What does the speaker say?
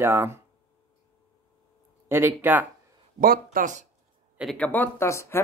Elikkä Bottas.